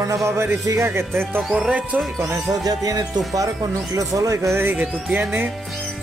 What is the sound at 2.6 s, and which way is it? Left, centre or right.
Music, right.